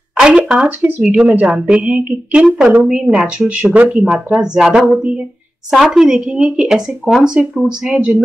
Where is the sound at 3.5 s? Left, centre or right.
Right.